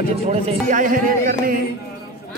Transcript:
थोड़े से आए हैं रेड करने।